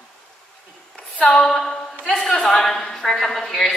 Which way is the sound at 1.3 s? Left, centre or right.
Centre.